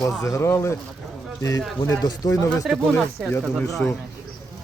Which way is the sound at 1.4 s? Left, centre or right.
Left.